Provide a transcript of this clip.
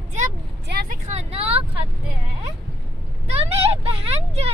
जब जैसे खाना खाते हैं तो मेरी बहन जो।